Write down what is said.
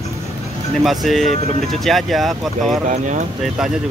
Ini masih belum dicuci aja, kotor. Jahitannya. Jahitannya juga.